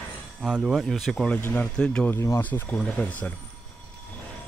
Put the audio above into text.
Aluva UC കോളേജിന്റെ അടുത്ത് ജ്യോതിനിവാസ് സ്കൂളിന്റെ പരിസരം.